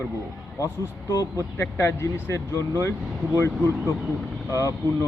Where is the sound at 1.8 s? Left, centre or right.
Left.